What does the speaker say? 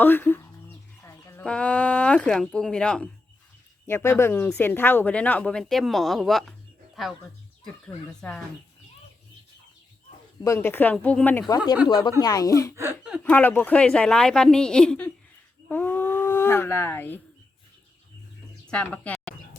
ใส่กันโล ป้าเครื่องปรุงพี่น้อง อยากไปเบิ่งเส้นเท่าเพิ่นเด้อเนาะบ่เป็นเต็มหม้อผู้บ่ เท่ากับจุดครึ่งก็สร้าง เบิ่งแต่เครื่องปรุงมันนี่กว่าเต็มถ้วยบักใหญ่เฮาเราบ่เคยใส่ลายปานนี้โอ้ เท่าหลายชามบักใหญ่